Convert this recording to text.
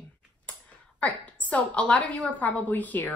All right, so a lot of you are probably here